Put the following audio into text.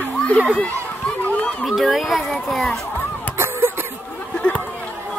Video गरिरहेछ त्यहाँ।